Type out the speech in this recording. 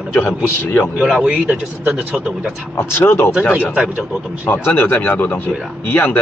就很不实用。有啦，唯一的就是真的车斗比较长。哦，车斗真的有载比较多东西。哦，真的有载比较多东西。对啦，一样的。